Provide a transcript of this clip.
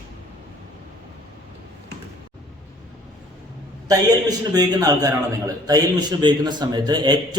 തയ്യൽ മെഷീൻ ഉപയോഗിക്കുന്ന ആൾക്കാരാണോ നിങ്ങൾ? തയ്യൽ മെഷീൻ ഉപയോഗിക്കുന്ന സമയത്ത് ഏറ്റവും